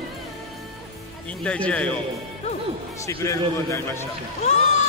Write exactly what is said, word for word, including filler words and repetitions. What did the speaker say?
引退試合をしてくれることになりました。